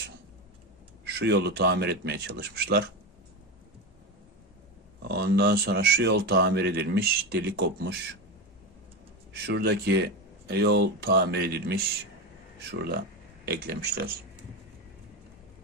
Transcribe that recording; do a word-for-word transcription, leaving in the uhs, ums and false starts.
Şu yolu tamir etmeye çalışmışlar. Ondan sonra şu yol tamir edilmiş, teli kopmuş. Şuradaki yol tamir edilmiş. Şurada eklemişler.